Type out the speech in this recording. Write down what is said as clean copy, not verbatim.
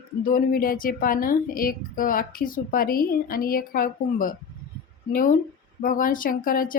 2 विड्याचे पानं, एक अख्खी सुपारी आणि एक हळकुंभ नेऊन भगवान शंकराच्या.